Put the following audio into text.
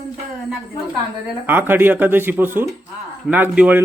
आखाडी एकादशीपासून नागदिवाळी.